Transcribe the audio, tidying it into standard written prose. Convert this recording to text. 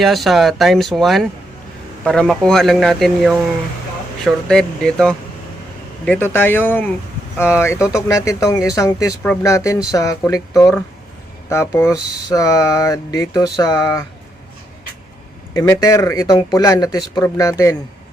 Sa times 1 para makuha lang natin yung shorted dito. Dito tayo, itutok natin tong isang test probe natin sa collector. Tapos dito sa emitter, itong pula na test probe natin.